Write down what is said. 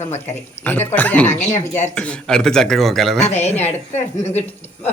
വെക്കല്. ഇതിനെ കൊണ്ട് ഞാൻ അങ്ങനെയാ വിചാരിച്ചത്. അടുത്ത ചക്ക നോക്കാല്ലേ? അതെ, ഇനി അടുത്ത ഒന്നും കിട്ടില്ല.